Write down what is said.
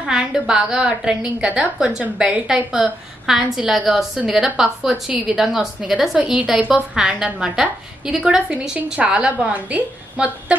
Hand బాగా trending కదా, కొంచెం bell type hands ఇలాగా వస్తుంది కదా, పఫ్ వచ్చి ఈ విధంగా వస్తుంది కదా. సో ఈ type of hand అనమాట. ఇది కూడా ఫినిషింగ్ చాలా బాగుంది. మొత్తం.